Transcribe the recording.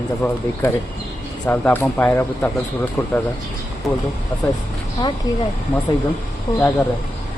त्यांचा प्रवास बेकार आहे. चालतं, आपण पायऱ्या टाकायला सुरुवात करतो आता. बोलतो, कसं आहे? हा, ठीक आहे. मस्त एकदम. हो. काय कर रहे?